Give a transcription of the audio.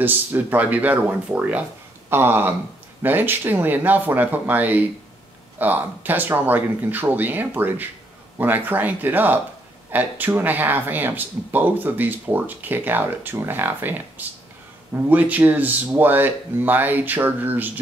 This would probably be a better one for you. Now, interestingly enough, when I put my tester on where I can control the amperage, when I cranked it up at 2.5 amps, both of these ports kick out at 2.5 amps, which is what my chargers